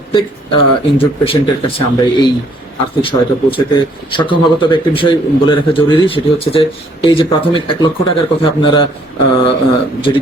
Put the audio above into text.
প্রত্যেক ইনজুর্ড পেশেন্টের কাছে আমরা এই আর্থিক সহায়তা পৌঁছাতে সক্ষম হব। তবে একটা বিষয় বলে রাখা জরুরি, সেটি হচ্ছে যে এই যে প্রাথমিক 1 লক্ষ টাকার কথা আপনারা যেটি